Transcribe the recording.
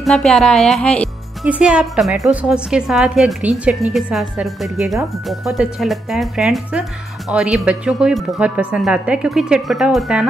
कितना प्यारा आया है। इसे आप टमाटो सॉस के साथ या ग्रीन चटनी के साथ सर्व करिएगा, बहुत अच्छा लगता है फ्रेंड्स। और ये बच्चों को भी बहुत पसंद आता है क्योंकि चटपटा होता है ना।